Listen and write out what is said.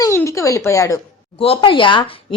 ఇంటికి వెళ్ళిపోయాడు. గోపయ్య.